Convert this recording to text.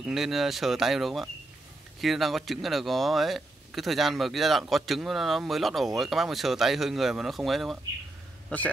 Nên sờ tay đâu các bạn. Khi đang có trứng là có ấy, cái thời gian mà cái giai đoạn có trứng nó mới lót ổ ấy, các bác mà sờ tay hơi người mà nó không ấy đâu ạ. Nó sẽ.